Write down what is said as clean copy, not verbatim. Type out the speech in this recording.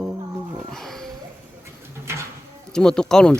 Tsis muaj tub qaub los.